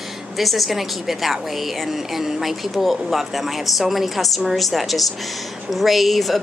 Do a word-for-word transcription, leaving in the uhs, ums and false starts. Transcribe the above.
This is gonna keep it that way, and, and my people love them. I have so many customers that just rave about.